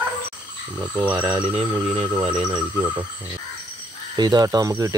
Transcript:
നമ്മളിപ്പോൾ വരാലിനെയും മുഴീനെയൊക്കെ വലയിൽ നിന്ന് അഴിക്കും കേട്ടോ. അപ്പോൾ ഇതാട്ടോ നമുക്ക് കിട്ടിയ.